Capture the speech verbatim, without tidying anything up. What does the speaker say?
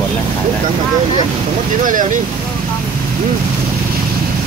หมดแล้วขายแล้ว ตังค์มาเจอเรียนสมมติกินไว้แล้วนี่ อืม.